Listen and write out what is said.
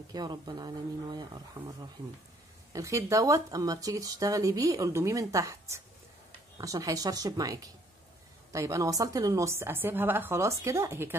يا رب العالمين ويا ارحم الراحمين. الخيط دوت اما بتيجي تشتغلي بيه الضميه من تحت عشان هيشرشب معاكي. طيب أنا وصلت للنص، اسيبها بقى خلاص كده اهي.